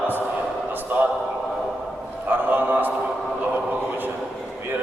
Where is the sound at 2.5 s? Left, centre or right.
Right.